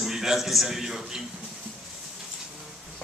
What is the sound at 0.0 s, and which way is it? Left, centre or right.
A man's voice, centre.